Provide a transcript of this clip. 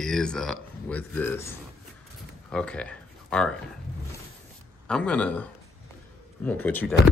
Is up with this? Okay, all right. I'm gonna put you down.